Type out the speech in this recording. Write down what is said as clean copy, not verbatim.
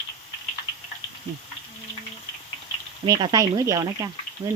นี่ แม่ก็ใส่มือเดียวนะจ้ะมือ